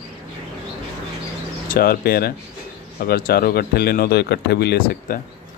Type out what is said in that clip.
4 pair हैं, अगर चारों इकट्ठे लेना हो तो इकट्ठे भी ले सकता है।